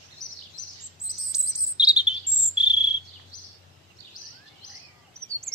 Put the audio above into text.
(no speech)